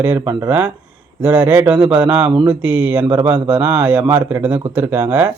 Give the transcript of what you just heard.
Courier பண்ணுறேன். இதோட rate வந்து பார்த்தீங்கன்னா 380 ரூபா வந்து பார்த்தீங்கன்னா எம்ஆர்பி ரேட் வந்து கொடுத்துருக்காங்க.